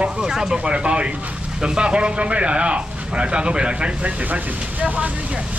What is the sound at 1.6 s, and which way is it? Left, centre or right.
A man's voice, right.